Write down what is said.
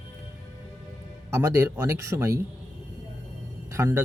আমাদের অনেক সময় ঠান্ডা।